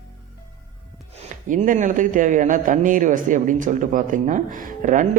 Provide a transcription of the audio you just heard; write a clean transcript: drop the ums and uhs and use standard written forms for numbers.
இந்த நிலத்துக்கு தேவையான தண்ணீர் வசதி அப்படின்னு சொல்லிட்டு பார்த்தீங்கன்னா 2